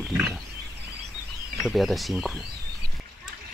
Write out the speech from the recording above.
力的，特别的辛苦。